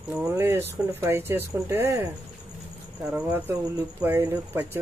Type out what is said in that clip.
నూనెలో వేసుకుంటే ఫ్రై చేసుకుంటే తర్వాత ఉల్లిపాయలు పచ్చి.